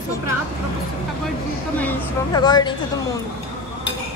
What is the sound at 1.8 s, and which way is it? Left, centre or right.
A woman's voice, centre.